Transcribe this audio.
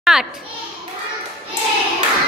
8।